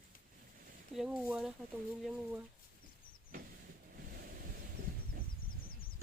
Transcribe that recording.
เลี้ยงวัวนะคะ ตรงนี้เลี้ยงวัว